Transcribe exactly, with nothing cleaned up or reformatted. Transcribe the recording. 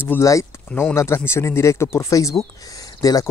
Live, ¿no? Una transmisión en directo por Facebook de la